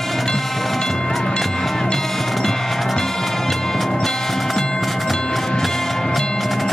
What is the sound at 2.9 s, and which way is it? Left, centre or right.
Music, centre.